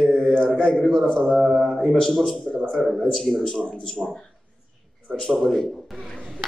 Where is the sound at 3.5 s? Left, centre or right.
Left.